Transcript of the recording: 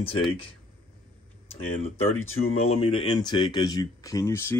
Intake, and the 32 millimeter intake, as you can you see.